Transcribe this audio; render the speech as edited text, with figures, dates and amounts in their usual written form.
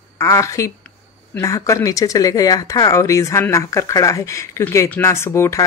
आखिर नहाकर नीचे चले गया था और इजहान नहाकर खड़ा है क्योंकि इतना सुबह उठा।